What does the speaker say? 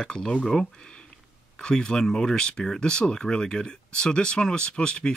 Logo, Cleveland Motor Spirit. This will look really good. So this one was supposed to be